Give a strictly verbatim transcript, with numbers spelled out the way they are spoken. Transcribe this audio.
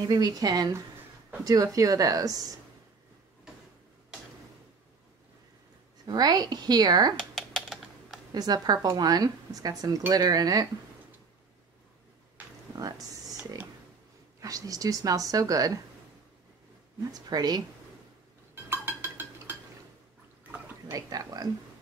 Maybe we can do a few of those. So right here is a purple one. It's got some glitter in it. Let's see. Gosh, these do smell so good. That's pretty. I like that one.